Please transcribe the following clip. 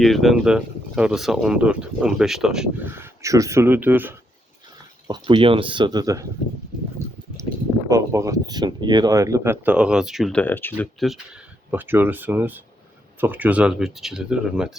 Yerdən də hardasa 14-15 daş kürsülüdür. Bax bu yan hissədə də bağ-bağat üçün yer ayrılıb, hətta ağac gül də əkilibdir. Bax görürsünüz, çox gözəl bir tikilidir, hörmətli.